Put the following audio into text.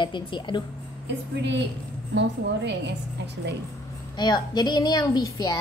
Liatin sih, aduh. It's pretty mouth-watering actually. Ayo, jadi ini yang beef ya.